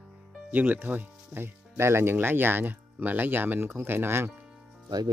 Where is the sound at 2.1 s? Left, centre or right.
Right.